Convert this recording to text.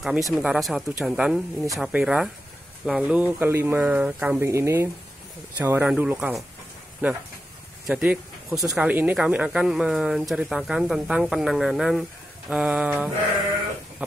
Kami sementara satu jantan, ini Sapera. Lalu kelima kambing ini Jawarandu lokal. Nah, jadi khusus kali ini kami akan menceritakan tentang penanganan.